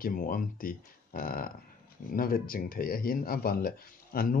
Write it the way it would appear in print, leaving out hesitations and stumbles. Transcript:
Kimu am ti na vet jing thei ahin. Aban le anu.